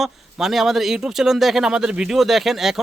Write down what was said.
মানে আমাদের YouTube channel দেখেন, আমাদের ভিডিও দেখেন এখন।